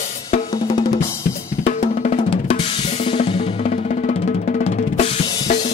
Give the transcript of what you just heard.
(no speech)